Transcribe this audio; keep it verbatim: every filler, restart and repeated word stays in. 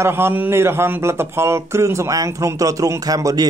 រហន្តនិរហន្តផលិតផលគ្រឿងសម្អាងភ្នំទ្រទ្រង់កម្ពុជា។